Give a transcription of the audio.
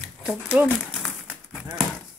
Don't boom.